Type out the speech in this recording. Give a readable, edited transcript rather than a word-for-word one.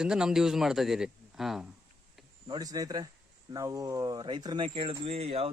ನಮ್ದು ಯೂಸ್ ಮಾಡ್ತಾ ಇದೀರಿ. ನೋಡಿ ಸ್ನೇಹಿತರೆ, ನಾವು ರೈತರನ್ನೇ ಕೇಳಿದ್ವಿ ಯಾವ.